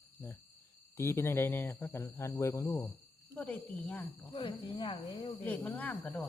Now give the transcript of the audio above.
นะตีเป็นจังไดแน่พากันอ่านอวยเบิ่งดู บ่ได้ตียากดอก บ่ได้ตียากเลย เลขมันงามกระดอ